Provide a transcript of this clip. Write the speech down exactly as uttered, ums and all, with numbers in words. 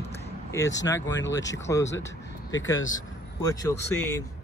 It's not going to let you close it, because what you'll see